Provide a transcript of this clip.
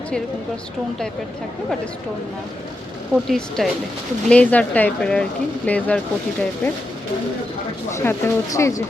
এরকম করে স্টোন টাইপের থাকবে, বাট স্টোন না, কোটি স্টাইলে, একটু ব্লেজার টাইপের আর কি, ব্লেজার কোটি টাইপের। সাথে হচ্ছে এই যে।